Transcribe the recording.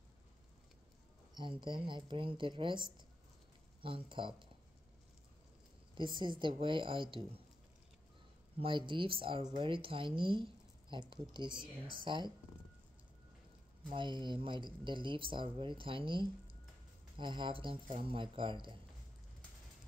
And then I bring the rest on top. This is the way I do. My leaves are very tiny. I put this inside. The leaves are very tiny. I have them from my garden.